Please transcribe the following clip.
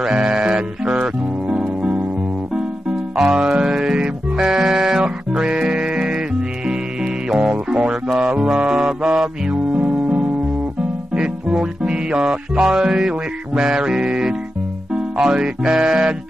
Answer to. I'm half crazy, all for the love of you. It won't be a stylish marriage, I can't.